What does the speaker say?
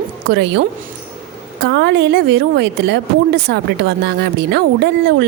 குறையும். காலையில் வெறும் வயிற்றுல பூண்டு சாப்பிட்டுட்டு வந்தாங்க அப்படின்னா உடலில் உள்ள